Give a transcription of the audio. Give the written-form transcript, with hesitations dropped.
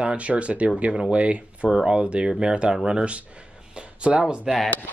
Shirts that they were giving away for all of their marathon runners. So that was that.